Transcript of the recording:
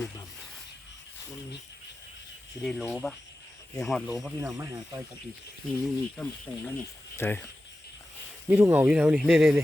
สิได้โลปะ ได้ฮอดโลปะพี่น้องมาหาซอยกันอีกนี่นี่นี่ต้นแตงแล้วเนี่ย ใช่ มีทุ่งเงาอยู่แถวนี้นี่นี่นี่